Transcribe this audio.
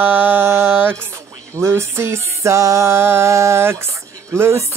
Lucy sucks. Lucy.